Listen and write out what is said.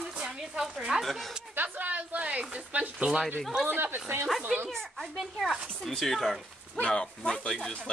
That's what I was like. Just bunch of The lighting. Pulling up at Sam's mom's. I've been here since Let me see your tongue. Wait, No, like just.